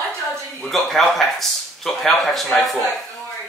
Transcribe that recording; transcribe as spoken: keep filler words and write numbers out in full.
We've got power packs. That's what power packs are made for.